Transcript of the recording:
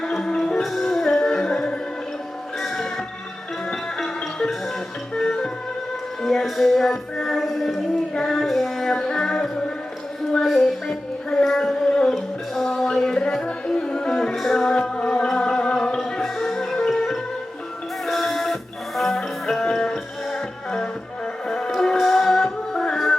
อย่าเสือกไป ได้แอบอ้าง ช่วยเป็นพลัง คอยรับรอง ขอฝา